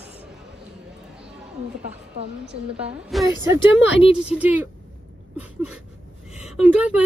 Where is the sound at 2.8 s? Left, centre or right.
Centre.